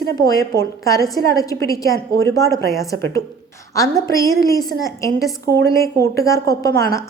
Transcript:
പോയപ്പോൾ കരച്ചിലടക്കി പിടിക്കാൻ ഒരുപാട് പ്രയാസപ്പെട്ടു. അന്ന് പ്രീ റിലീസിന് എന്റെ സ്കൂളിലെ കൂട്ടുകാർക്കൊപ്പമാണ്.